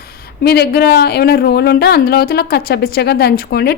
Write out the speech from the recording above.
మీ దగ్గర ఏమైనా రోల్ ఉంటే అందులో అయితే ఇలా కచ్చపిచ్చగా దంచుకోండి.